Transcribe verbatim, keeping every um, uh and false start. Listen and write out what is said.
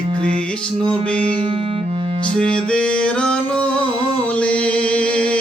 কৃষ্ণ বিচ্ছেদের অনলে।